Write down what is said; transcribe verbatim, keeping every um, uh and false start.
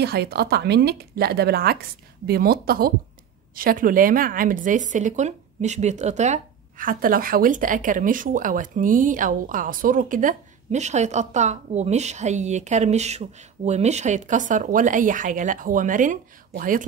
هيتقطع منك، لا ده بالعكس بيمط اهو، شكله لامع عامل زي السيليكون، مش بيتقطع. حتى لو حاولت اكرمشه أو اتنيه أو اعصره كده مش هيتقطع ومش هيكرمش ومش هيتكسر ولا اي حاجة، لا هو مرن وهيطلع.